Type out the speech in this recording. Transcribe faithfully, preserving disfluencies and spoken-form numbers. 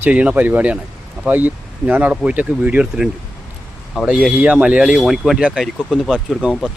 ചെയ്യണ പരിപാടിയാണ്. അപ്പോൾ ഈ ഞാനവിടെ പോയിട്ടൊക്കെ വീഡിയോ എടുത്തിട്ടുണ്ട്. അവിടെ യഹിയ മലയാളി ഓനിക്ക് വേണ്ടി ആ കരിക്കൊക്കെ ഒന്ന് പറിച്ചു കൊടുക്കാൻ പത്ത്.